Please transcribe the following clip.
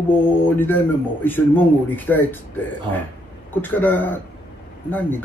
2代目も一緒にモンゴル行きたいっつって、こっちから何人か。